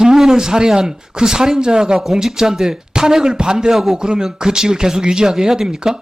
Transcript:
국민을 살해한 그 살인자가 공직자인데 탄핵을 반대하고 그러면 그 직을 계속 유지하게 해야 됩니까?